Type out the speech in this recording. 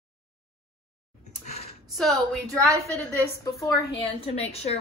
So we dry fitted this beforehand to make sure